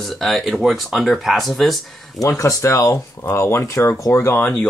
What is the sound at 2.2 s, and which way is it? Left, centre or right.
Speech, left.